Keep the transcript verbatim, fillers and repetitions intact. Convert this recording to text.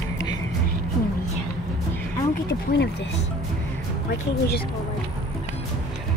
Anyways, I don't get the point of this. Why can't you just go like...